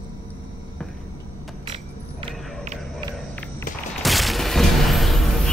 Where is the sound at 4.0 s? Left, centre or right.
Centre.